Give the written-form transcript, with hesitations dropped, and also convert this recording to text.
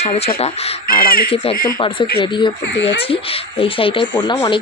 6:30। আর আমি কিন্তু একদম পারফেক্ট রেডি হয়ে গেছি। এই শাড়িটাই পরলাম। অনেক।